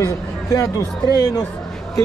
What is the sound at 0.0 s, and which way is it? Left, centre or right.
Speech, left.